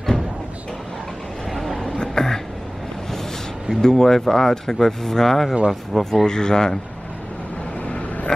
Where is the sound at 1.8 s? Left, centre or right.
Left.